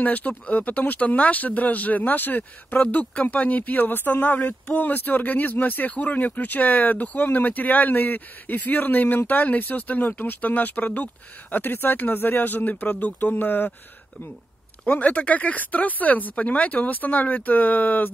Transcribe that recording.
Потому что наши дрожжи, наш продукт компании PL восстанавливает полностью организм на всех уровнях, включая духовный, материальный, эфирный, ментальный и все остальное. Потому что наш продукт отрицательно заряженный продукт, он это как экстрасенс, понимаете, он восстанавливает.